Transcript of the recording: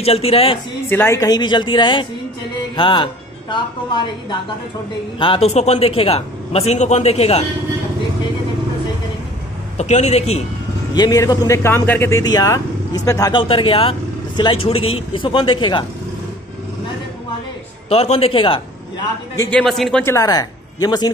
चलती रहे, सिलाई कहीं भी चलती रहे। मशीन चलेगी, हाँ। टाप तो मारेगी, धागा तो छोड़ देगी। हाँ, तो उसको कौन देखेगा? मशीन को कौन देखेगा? जब देखेंगे तभी तो सही करेंगे। तो क्यों नहीं देखी? ये मेरे को तुमने काम करके दे दिया, इस पे धागा उतर गया, सिलाई छूट गई, इसको कौन देखेगा? मैं देखूंगा आगे। तो और कौन देखेगा? ये मशीन कौन चला रहा है? ये मशीन।